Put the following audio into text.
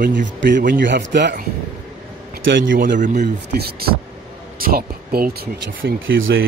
When you have that, then you want to remove this top bolt, which I think is a